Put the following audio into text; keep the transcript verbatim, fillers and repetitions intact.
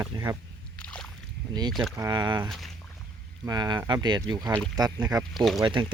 นะครับ วันนี้จะพา มาอัปเดตยูคาลิปตัสนะครับ ปลูกไว้ตั้ง